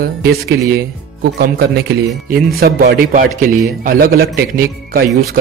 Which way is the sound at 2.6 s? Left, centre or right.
Right.